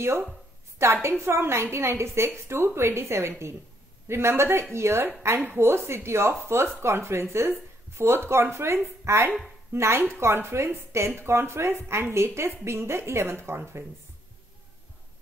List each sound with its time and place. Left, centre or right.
0.8 s a woman's voice: right